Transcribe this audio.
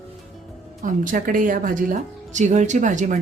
आमच्याकडे या भाजीला चिघळची भाजी म्हणतात.